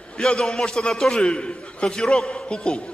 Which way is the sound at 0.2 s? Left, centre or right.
Centre.